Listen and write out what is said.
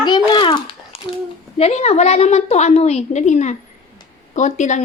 Game na. Dali na, wala naman to ano eh. Dali na. Konti lang.